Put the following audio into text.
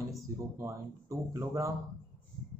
0.2 kilogram.